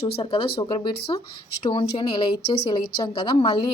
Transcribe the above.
చూసారు కదా, sugar beads stone chain ఇలా ఇచ్చేసి ఇలా ఇచ్చాం కదా. మళ్ళీ.